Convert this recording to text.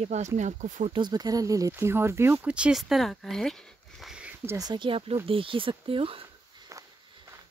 के पास मैं आपको फ़ोटोज़ वगैरह ले लेती हूँ। और व्यू कुछ इस तरह का है जैसा कि आप लोग देख ही सकते हो।